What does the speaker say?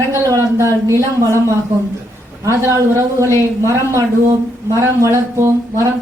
மரங்கள் வளர்ந்தால் நிலம் வளமாகும். ஆதலால் உறவுகளே, மரம் நடுவோம், மரம் வளர்ப்போம், மரம்.